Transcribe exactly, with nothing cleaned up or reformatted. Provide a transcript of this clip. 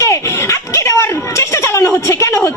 আটকে দেওয়ার চেষ্টা চালানো হচ্ছে, কেন হচ্ছে?